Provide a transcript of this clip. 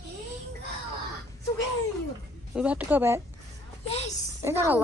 We about to go back. Yes. They got a